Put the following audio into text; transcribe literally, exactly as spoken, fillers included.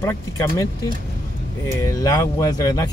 Prácticamente el agua, el drenaje.